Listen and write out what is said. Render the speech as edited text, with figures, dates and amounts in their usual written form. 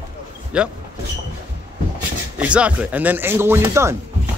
Yep. Exactly. And then angle when you're done.